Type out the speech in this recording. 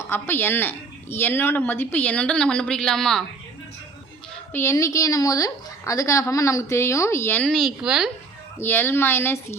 அப்போ என்னோட மதிப்பு என்னன்றது நம்ம கண்டுபிடிக்கலாமா? இப்போ எண்ணிக்கை என்னும் போது அதுக்கான ஃபார்முலா நமக்கு தெரியும். N equal L minus.